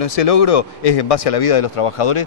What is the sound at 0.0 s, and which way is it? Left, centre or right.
Speech, left.